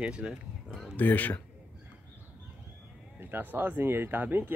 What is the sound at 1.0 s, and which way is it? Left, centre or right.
Speech, left.